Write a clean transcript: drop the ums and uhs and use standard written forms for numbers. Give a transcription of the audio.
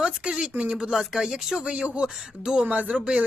От скажіть мені, будь ласка, якщо ви його вдома зробили.